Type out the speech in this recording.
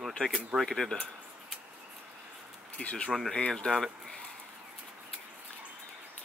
I'm going to take it and break it into pieces, run your hands down it.